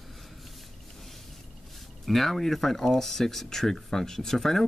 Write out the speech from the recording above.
Now we need to find all 6 trig functions. So if I know